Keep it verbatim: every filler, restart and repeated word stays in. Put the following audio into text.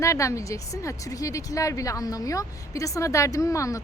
Nereden bileceksin? Ha, Türkiye'dekiler bile anlamıyor. Bir de sana derdimi mi anlatacağım?